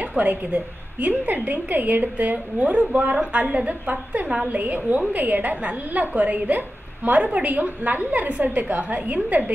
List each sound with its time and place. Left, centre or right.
0.0 s a woman's voice: right